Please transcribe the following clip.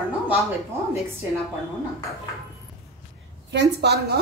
வாங்க இப்போ நெக்ஸ்ட் என்ன பண்ணணும்னு நான் காட்டுறேன். ஃப்ரெண்ட்ஸ் பாருங்கள்.